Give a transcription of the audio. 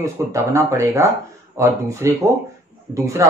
उसको दबना पड़ेगा और दूसरे को दूसरा।